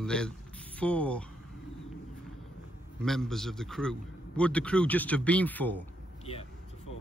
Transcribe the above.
There are four members of the crew. Would the crew just have been four? Yeah, it's a four.